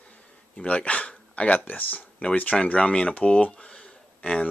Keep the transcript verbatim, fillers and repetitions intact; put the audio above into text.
You'd be like, I got this. Nobody's trying to drown me in a pool, and